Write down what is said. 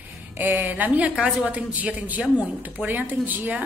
Na minha casa eu atendia muito, porém atendia